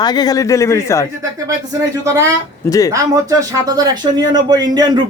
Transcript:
আগে খালি delivery charge. এই যে দেখতে পাইতেছেন এই জুতাটা, দাম হচ্ছে 7199 ইন্ডিয়ান রুপি।